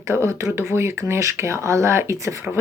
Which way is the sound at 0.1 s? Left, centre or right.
Right.